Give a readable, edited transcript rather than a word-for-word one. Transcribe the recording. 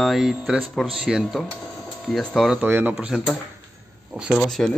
93% y hasta ahora todavía no presenta observaciones.